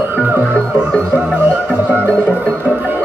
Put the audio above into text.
(no speech)